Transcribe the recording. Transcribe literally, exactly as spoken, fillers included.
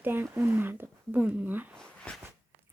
Onlar da bunlar.